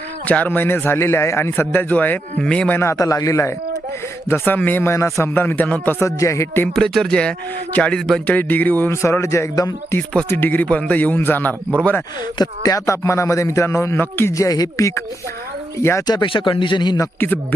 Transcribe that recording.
4 महिने झालेले आहे आणि सध्या जो आहे मे महिना आता लागलेला आहे. जसा मे महिना संपणार मित्रांनो, तसंच जे आहे टेम्परेचर जे आहे 40-45 डिग्रीवरून सरळ जे आहे एकदम 30-35 डिग्रीपर्यंत येऊन जाणार, बरोबर आहे. तर त्या तापमानामध्ये मित्रांनो नक्कीच जे आहे हे पीक याच्यापेक्षा कंडिशन ही नक्कीच.